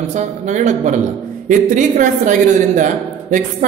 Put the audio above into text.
ನಾವು ಹೇಳಕ್ ಬರಲ್ಲ. ಈ 3 ಕ್ರಾಸ್ ಆಗಿರೋದ್ರಿಂದ.